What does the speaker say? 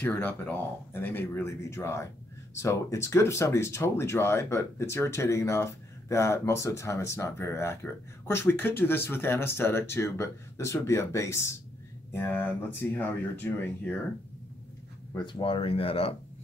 Tear it up at all, and they may really be dry. So it's good if somebody's totally dry, but it's irritating enough that most of the time it's not very accurate. Of course, we could do this with anesthetic too, but this would be a base. And let's see how you're doing here with watering that up.